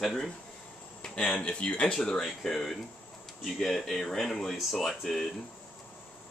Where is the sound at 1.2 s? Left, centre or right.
Left.